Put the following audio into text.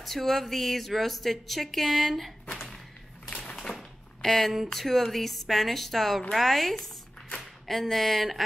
Two of these roasted chicken and two of these Spanish style rice. And then